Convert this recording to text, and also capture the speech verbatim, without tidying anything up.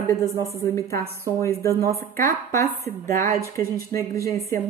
Das nossas limitações, da nossa capacidade, que a gente negligencia.